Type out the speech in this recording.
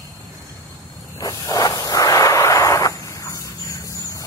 (no speech)